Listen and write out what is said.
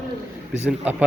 Bizim.